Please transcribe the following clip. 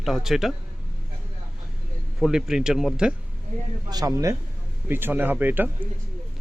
এটা হচ্ছে এটা ফুললি প্রিন্টের মধ্যে, সামনে পিছনে হবে এটা।